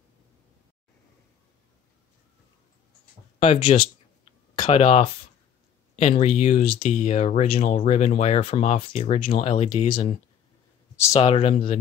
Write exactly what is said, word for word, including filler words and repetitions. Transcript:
I've just cut off and reused the original ribbon wire from off the original L E Ds and soldered them to the